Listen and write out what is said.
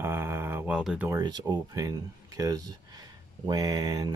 while the door is open, because when